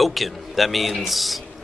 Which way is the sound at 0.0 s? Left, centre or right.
Centre.